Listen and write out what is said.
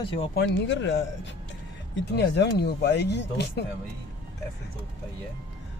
सेवा पानी नहीं कर रहा, इतनी हजम नहीं हो पाएगी। दोस्त है भाई, ऐसे सोचता ही है।